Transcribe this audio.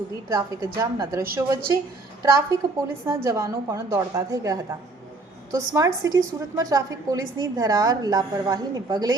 સુધી ટ્રાફિક જામના દ્રશ્યો વચ્ચે ટ્રાફિક પોલીસના જવાનો પણ દોડતા થઈ ગયા હતા. તો સ્માર્ટ સિટી સુરતમાં ટ્રાફિક પોલીસની ધરાર લાપરવાહીને પગલે.